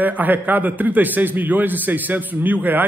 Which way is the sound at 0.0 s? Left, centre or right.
Right.